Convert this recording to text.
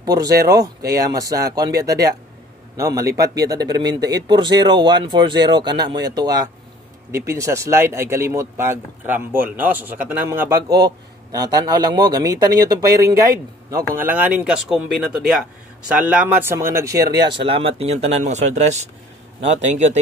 840 kaya mas kuan biya ta diya, no, malipat biya ta di permente 840 140 kana mo ato dipin sa slide ay kalimot pag rumble, no. So sa katanang mga bag-o, tan-aw lang mo, gamitan ninyo itong firing guide, no, kung alanganin kas kombi na to diha. Salamat sa mga nag-share diha, salamat ninyong tanan mga swertres, no. Thank you.